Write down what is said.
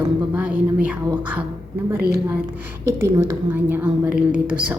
Babae na may hawak-hawak na baril at itinutok nga niya ang baril dito sa